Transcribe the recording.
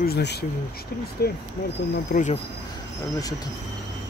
Значит, сегодня 14 марта напротив, значит,